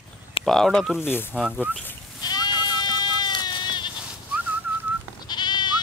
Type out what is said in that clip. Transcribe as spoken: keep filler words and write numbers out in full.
পাওটা তুললি, হ্যাঁ গুড।